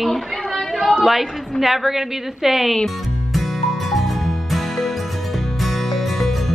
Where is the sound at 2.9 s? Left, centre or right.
Centre.